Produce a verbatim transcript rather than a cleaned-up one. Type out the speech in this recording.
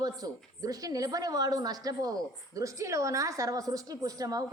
వచ్చు. దృష్టి నిలపని వాడు నష్టపోవు. దృష్టిలోన సర్వ సృష్టి పుష్టమవు.